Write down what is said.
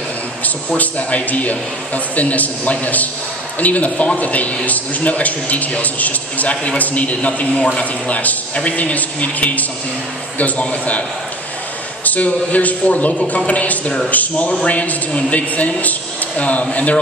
And supports that idea of thinness and lightness. And even the font that they use, there's no extra details. It's just exactly what's needed, nothing more, nothing less. Everything is communicating something that goes along with that. So here's four local companies that are smaller brands doing big things, and they're